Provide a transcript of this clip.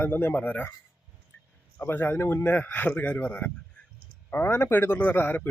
എന്താന്ന് ഞാൻ പറഞ്ഞുതരാം. അപ്പോൾ പക്ഷേ അതിന് മുന്നേ വേറൊരു കാര്യം പറഞ്ഞുതരാം. ആന പേടി തൊട്ട് പറഞ്ഞാൽ ആരെ.